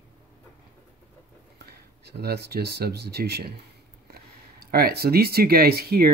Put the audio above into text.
So that's just substitution. All right, so these two guys here